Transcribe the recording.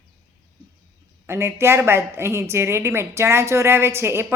અને ત્યારબાદ અહીં જે રેડીમેડ ચણાચોર આવે છે એ.